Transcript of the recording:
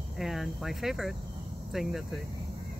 And my favorite thing that the